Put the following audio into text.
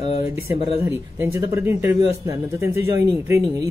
डिसेंबरला झाली, त्यांच्या तर परत इंटरव्ह्यू असणार, नंतर त्यांचं जॉईनिंग, ट्रेनिंग.